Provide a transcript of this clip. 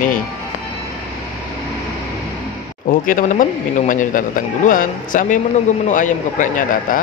Oke teman-teman, minumannya sudah datang duluan. Sambil menunggu menu ayam gepreknya datang,